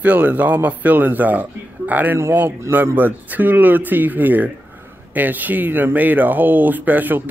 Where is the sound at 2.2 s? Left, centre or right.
Right.